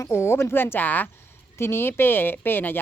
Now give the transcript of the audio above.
โอ้เพื่อนๆจ๋าทีนี้เป้เป้นะ